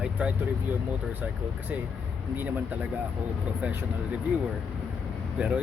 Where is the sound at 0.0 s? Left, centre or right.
Centre.